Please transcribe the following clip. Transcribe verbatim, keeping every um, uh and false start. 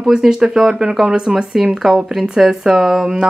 Am pus niște flori pentru că am vrut să mă simt ca o prințesă.